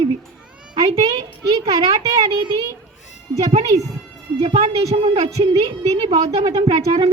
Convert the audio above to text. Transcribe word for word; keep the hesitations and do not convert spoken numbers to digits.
అయితే ఈ కరాటే అనేది జపనీస్ జపాన్ దేశం నుండి వచ్చింది. దీన్ని బౌద్ధ మతం ప్రచారం.